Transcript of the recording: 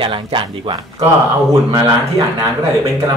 ยาล้างจานดีกว่า ก็เอาหุ่นมาล้างที่อ่างน้ำก็ได้หรือเป็นกระ